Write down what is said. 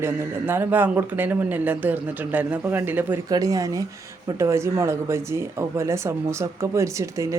ഒന്നുമില്ല. എന്നാലും ബാങ്ക് കൊടുക്കുന്നതിന് മുന്നേ എല്ലാം തീർന്നിട്ടുണ്ടായിരുന്നു. അപ്പോൾ കണ്ടില്ലേ, പൊരിക്കടി ഞാൻ മുട്ട ബജി, മുളക് ബജി, അതുപോലെ സമൂസ ഒക്കെ പൊരിച്ചെടുത്തതിന്റെ.